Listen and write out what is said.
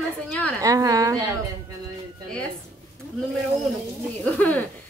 Señora. Ajá. Pero es número uno conmigo.